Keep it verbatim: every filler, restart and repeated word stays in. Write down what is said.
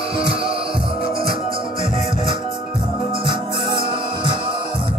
(no speech)